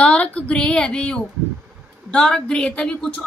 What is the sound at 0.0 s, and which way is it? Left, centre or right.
A woman's voice, centre.